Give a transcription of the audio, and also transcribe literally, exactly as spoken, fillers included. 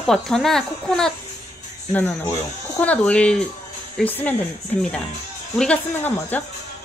버터나 코코넛, no no no. 오일. 코코넛 오일을 쓰면 된- 됩니다. 음. 우리가 쓰는 건 뭐죠?